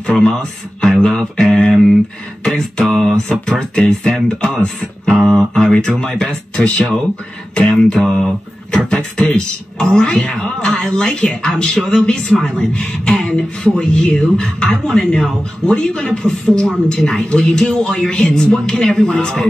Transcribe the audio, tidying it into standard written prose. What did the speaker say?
From us, I love and thanks the support they send us. I will do my best to show them the perfect stage. All right. Yeah. I like it. I'm sure they'll be smiling. And for you, I want to know, what are you going to perform tonight? Will you do all your hits? What can everyone expect?